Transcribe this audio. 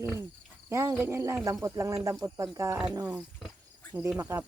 Yan, ganyan lang. Dampot lang ng dampot pagka ano, hindi.